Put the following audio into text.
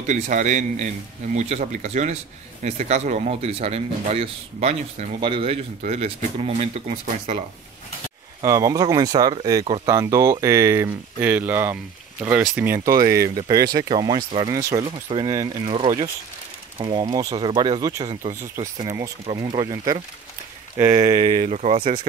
Utilizar en muchas aplicaciones. En este caso lo vamos a utilizar en varios baños, tenemos varios de ellos, entonces les explico en un momento cómo se va instalado. Vamos a comenzar cortando el revestimiento de PVC que vamos a instalar en el suelo. Esto viene en unos rollos. Como vamos a hacer varias duchas, entonces pues compramos un rollo entero. Lo que va a hacer es que